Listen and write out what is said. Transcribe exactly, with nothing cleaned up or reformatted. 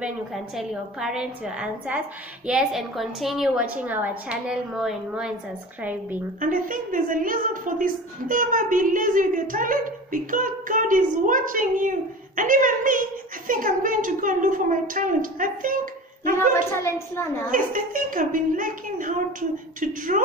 You can tell your parents your answers. Yes, and continue watching our channel more and more and subscribing. And I think there's a lesson for this. Never be lazy with your talent, because God is watching you. And even me, I think I'm going to go and look for my talent. I think I'm You have a to, talent, Lana? Yes, I think I've been liking how to, to draw.